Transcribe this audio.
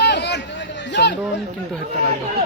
চন্দন কিন্তু হেডটা রাখলো।